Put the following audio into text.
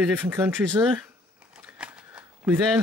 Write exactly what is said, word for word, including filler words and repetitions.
Different countries there. We then